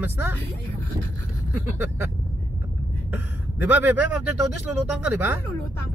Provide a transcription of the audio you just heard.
Months na. Di ba, Bebe? After 2 days, lulutang ka, di ba? Lulutang.